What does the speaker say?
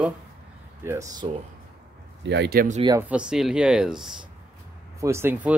Yes, so the items we have for sale here is, first thing first,